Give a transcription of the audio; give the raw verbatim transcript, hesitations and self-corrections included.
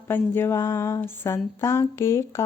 پنجواں سنتاں کے۔